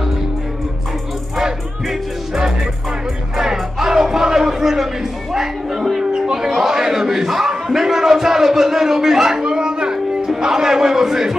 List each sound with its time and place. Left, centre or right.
1.4 s music: centre
6.1 s a sound: centre
10.2 s a man's voice: centre